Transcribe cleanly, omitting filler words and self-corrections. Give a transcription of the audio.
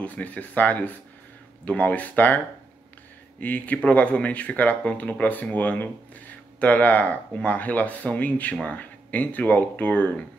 Necessários do Mal-Estar, e que provavelmente ficará pronto no próximo ano, trará uma relação íntima entre o autor